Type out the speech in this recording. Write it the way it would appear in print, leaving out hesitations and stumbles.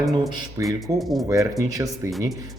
Шпильку у верхній частині.